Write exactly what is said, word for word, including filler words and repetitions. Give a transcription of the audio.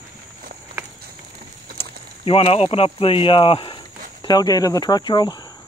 You want to open up the uh, tailgate of the truck, Gerald?